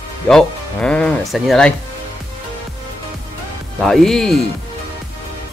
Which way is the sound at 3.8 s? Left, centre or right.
Centre.